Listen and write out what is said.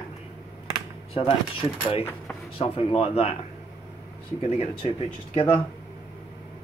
So that should be something like that. So you're going to get the two pictures together.